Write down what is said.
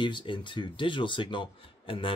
Into digital signal and then